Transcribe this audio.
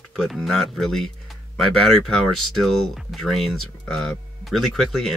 but not really. My battery power still drains really quickly.